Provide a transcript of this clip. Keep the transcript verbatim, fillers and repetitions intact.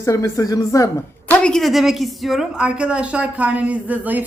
Mesajınız var mı? Tabii ki de demek istiyorum. Arkadaşlar, karnenizde zayıf.